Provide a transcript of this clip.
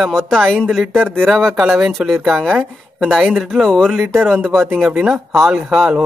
மொத்தம் 5 லிட்டர் திரவ கலவைன்னு சொல்லியிருக்காங்க. இப்போ இந்த 5 லிட்டரில் 1 லிட்டர் வந்து பார்த்தீங்க அப்படின்னா ஆல்கஹால்.